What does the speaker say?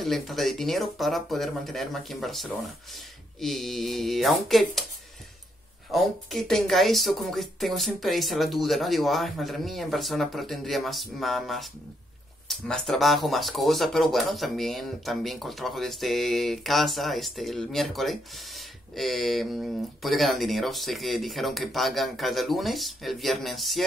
La entrada de dinero para poder mantenerme aquí en Barcelona. Y aunque tenga eso, como que tengo siempre esa la duda, ¿no? Digo: "Ay, madre mía, en Barcelona pero tendría más trabajo, más cosas", pero bueno, también con el trabajo desde casa, el miércoles, puedo ganar dinero. Sé que dijeron que pagan cada lunes, el viernes.